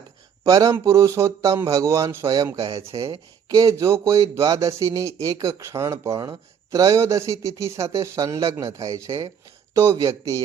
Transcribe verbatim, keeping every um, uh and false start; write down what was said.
પરમ પુરુષોત્તમ ભગવાન સ્વયં કહે છે કે જો કોઈ દ્વાદશીની એક ક્ષણ પણ ત્રયોદશી તિથિ સાથે સંલગ્ન થાય છે, તો વ્યક્તિ.